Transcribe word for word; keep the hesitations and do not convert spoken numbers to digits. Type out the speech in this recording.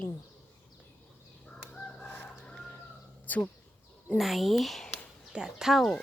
สุก ไหน จะเท่า